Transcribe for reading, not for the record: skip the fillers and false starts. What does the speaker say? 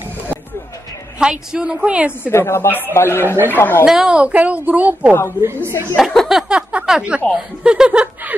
Haikyuu, não conheço esse grupo. É aquela balinha muito famosa. Não, eu quero o grupo. Ah, o grupo não sei o que é. K-pop.